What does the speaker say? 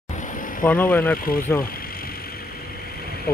Ponovo je neko uzeo.